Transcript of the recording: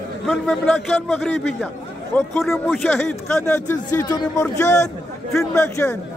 بالمملكة المغربية وكل مشاهد قناة الزيتون مرجان في المكان.